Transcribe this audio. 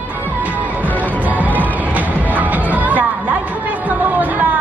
さあ、ライフベストの方には。